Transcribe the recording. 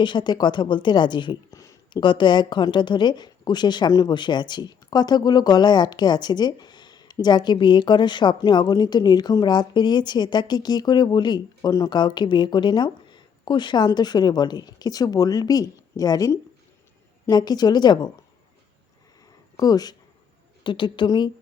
সাথে কথা বলতে রাজি হই। গত এক ঘন্টা ধরে কুশের সামনে বসে আছি। কথাগুলো গলায় আটকে আছে যে, যাকে বিয়ে করার স্বপ্নে অগণিত নির্ঘুম রাত পেরিয়েছে তাকে কি করে বলি অন্য কাউকে বিয়ে করে নাও? কুশ শান্ত সুরে বলে, কিছু বলবি জারিন, নাকি চলে যাব? কুশ, তুমি।